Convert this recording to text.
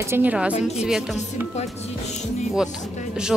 Они разным цветом. Симпатичные. Вот.